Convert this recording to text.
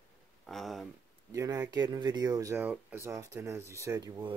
You're not getting videos out as often as you said you would.